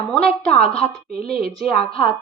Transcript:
এমন একটা আঘাত পেলে যে আঘাত।